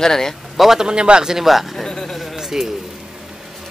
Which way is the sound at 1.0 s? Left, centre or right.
Right.